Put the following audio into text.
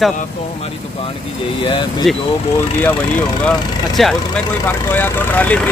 तो हमारी दुकान की यही है जी, जो बोल दिया वही होगा। अच्छा, उसमें कोई फर्क होया तो ट्राली।